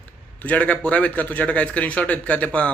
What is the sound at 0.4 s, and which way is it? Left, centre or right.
A man's voice, centre.